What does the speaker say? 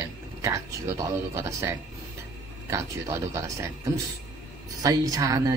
隔住個袋我都覺得腥，隔住個袋都覺得腥。咁西餐咧。